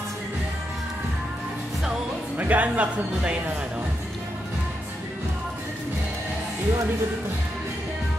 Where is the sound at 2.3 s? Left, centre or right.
Right.